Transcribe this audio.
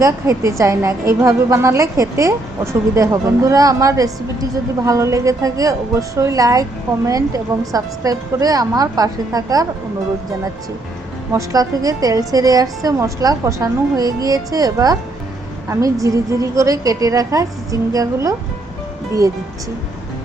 খেতে চায় না, এইভাবে বানালে খেতে অসুবিধা হবে। বন্ধুরা, আমার রেসিপিটি যদি ভালো লেগে থাকে অবশ্যই লাইক, কমেন্ট এবং সাবস্ক্রাইব করে আমার পাশে থাকার অনুরোধ জানাচ্ছি। মশলা থেকে তেল ছেড়ে আসছে, মশলা কষানো হয়ে গিয়েছে। এবার আমি ঝিরিঝিরি করে কেটে রাখা চিচিঙ্গাগুলো দিয়ে দিচ্ছি।